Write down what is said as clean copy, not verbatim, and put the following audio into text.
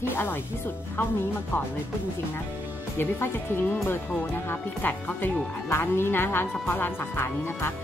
ที่อร่อยที่สุดเท่านี้มาก่อนเลยพูดจริงๆนะ เดี๋ยวพี่ฝ้ายจะทิ้งเบอร์โทรนะคะ พิกัดเขาจะอยู่ร้านนี้นะ ร้านเฉพาะร้านสาขานี้นะคะ